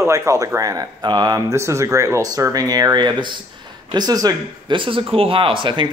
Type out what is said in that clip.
I like all the granite. This is a great little serving area. This is a cool house. I think.